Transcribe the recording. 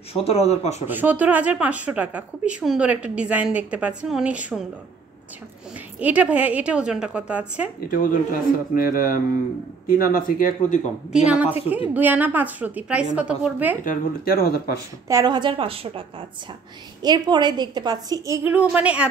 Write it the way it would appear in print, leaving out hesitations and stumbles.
17,500 টাকা। 17,500 টাকা। খুবই সুন্দর একটা ডিজাইন দেখতে পাচ্ছেন, অনেক সুন্দর। আচ্ছা, এটা ভাইয়া, এটা ওজনটা কত আছে? এটা ওজনটা আছে আপনার 3 আনা থেকে 1 রতি কম। 3 আনা থেকে 2 আনা 5 রতি। প্রাইস কত পড়বে? এটার হলো 13,500। 13,500 টাকা। আচ্ছা, এরপরে দেখতে পাচ্ছি এগুলো মানে।